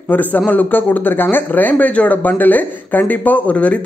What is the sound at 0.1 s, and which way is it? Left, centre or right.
A man's voice, left.